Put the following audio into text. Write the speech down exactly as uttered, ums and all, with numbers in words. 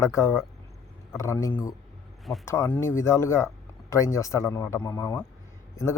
నడక, రన్నింగు మొత్తం అన్ని విధాలుగా ట్రైన్ చేస్తాడనమాట మా మామ. ఎందుకంటే.